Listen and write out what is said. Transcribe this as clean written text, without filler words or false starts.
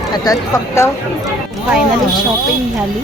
आता फक्त finally shopping झाली.